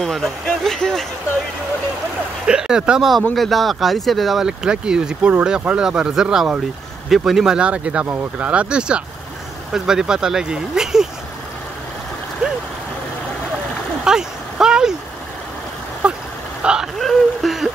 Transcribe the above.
ومنو. تمه مونږ دا قاري صاحب دی، دا به لږ کلک یو زیپو ډوډۍ خوړله، دا به زر راواوړي. دې په نیمه لاره کې دا به وکړه، راته شه اوس به دې پته لګېږي. آی آی.